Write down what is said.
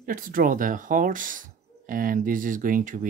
Let's draw the horse, and this is going to be